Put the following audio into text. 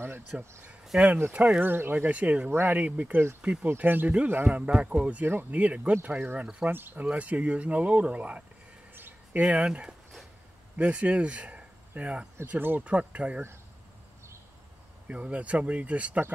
On it. So, and the tire, like I say, is ratty because people tend to do that on backhoes. You don't need a good tire on the front unless you're using a loader a lot. And this is, yeah, it's an old truck tire, you know, that somebody just stuck.